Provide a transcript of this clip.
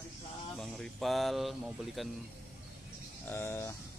Bang Ripal mau belikan.